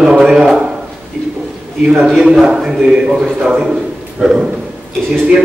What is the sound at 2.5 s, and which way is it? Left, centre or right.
A man's voice, centre.